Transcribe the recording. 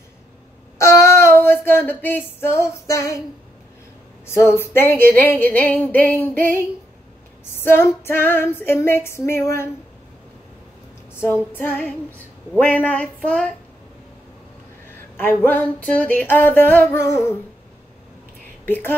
Oh, it's gonna be so sting. So stingy, dingy, ding, ding, ding. Sometimes it makes me run. Sometimes when I fart, I run to the other room. Because